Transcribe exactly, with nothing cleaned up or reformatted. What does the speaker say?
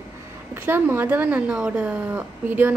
ஆக்சுவலாக மாதவன் அண்ணாவோட வீடியோ.